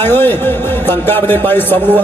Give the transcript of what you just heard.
Ơi, tẳng ca ꞌmá ꞌnị pay song ꞌluống.